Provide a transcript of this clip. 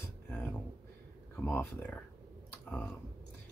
And it'll come off of there.